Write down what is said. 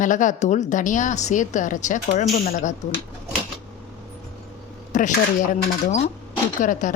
மிளகாத்தூள், தனியாக சேர்த்து அரைச்ச குழம்பு மிளகாத்தூள். ப்ரெஷர் இறங்குனதும் குக்கரை.